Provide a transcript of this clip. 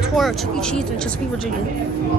Tour of Chuck E. Cheese in Chesapeake, Virginia.